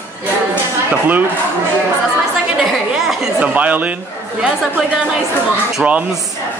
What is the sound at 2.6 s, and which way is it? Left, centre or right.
Speech, centre.